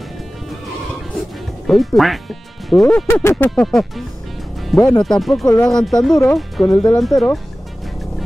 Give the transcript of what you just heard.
Ay, Bueno, tampoco lo hagan tan duro con el delantero.